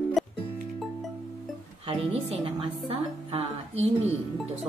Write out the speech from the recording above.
Hari ini saya nak masak ini untuk.